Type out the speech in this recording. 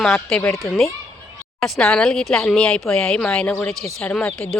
మా అత్తయ్య పెడుతుంది. ఆ స్నానాలు గిట్లా అన్నీ అయిపోయాయి. మా ఆయన కూడా చేశాడు. మా పెద్ద.